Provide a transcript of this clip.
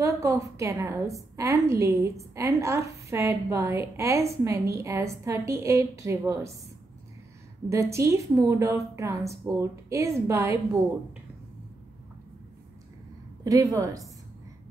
Of canals and lakes and are fed by as many as 38 rivers. The chief mode of transport is by boat. Rivers.